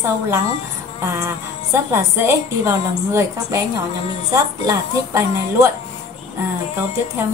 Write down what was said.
Sâu lắng và rất là dễ đi vào lòng người, các bé nhỏ nhà mình rất là thích bài này luôn. Câu tiếp theo.